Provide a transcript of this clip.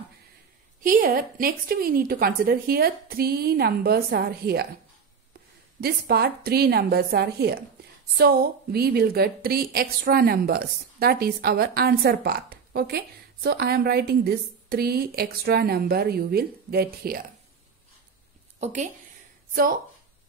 Here, next we need to consider here 3 numbers are here. This part 3 numbers are here. So we will get 3 extra numbers. That is our answer part. Okay. So I am writing this 3 extra number you will get here. Okay. So